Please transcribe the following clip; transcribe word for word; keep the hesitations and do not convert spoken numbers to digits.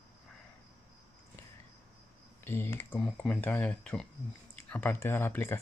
Y como os comentaba, ya ves tú, aparte de la aplicación.